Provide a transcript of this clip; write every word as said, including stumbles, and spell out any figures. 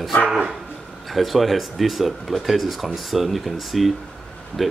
So as far as this uh, blood test is concerned, you can see that.